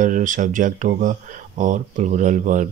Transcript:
Subject होगा और plural verb.